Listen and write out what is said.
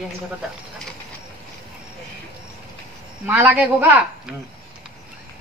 মা লাগে গোগা।